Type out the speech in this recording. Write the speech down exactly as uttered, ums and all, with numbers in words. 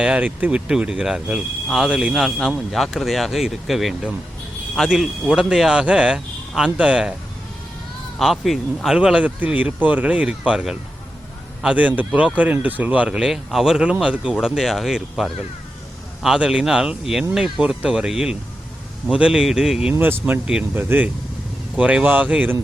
தயாரித்து விட்டு விடுகிறார்கள். ஆதலினால் நாம் ஜாக்கிரதையாக இருக்க வேண்டும். அதில் உடந்தையாக அந்த ஆஃபீஸ் அலுவலகத்தில் இருப்பவர்களே இருப்பார்கள். அது அந்த புரோக்கர் என்று சொல்வார்களே, அவர்களும் அதுக்கு உடந்தையாக இருப்பார்கள். ஆதலினால் என்னை பொறுத்தவரையில் முதலீடு, இன்வெஸ்ட்மெண்ட் என்பது குறைவாக இருந்தால்.